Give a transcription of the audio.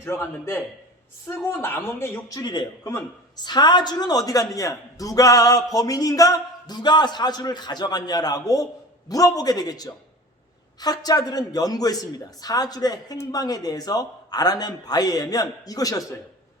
들어갔는데 쓰고 남은 게 6줄이래요. 그러면 4줄은 어디 갔느냐? 누가 범인인가? 누가 4줄을 가져갔냐라고 물어보게 되겠죠. 학자들은 연구했습니다. 4줄의 행방에 대해서 알아낸 바에 의하면 이것이었어요.